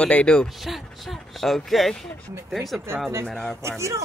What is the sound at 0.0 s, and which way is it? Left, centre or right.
Speech, centre.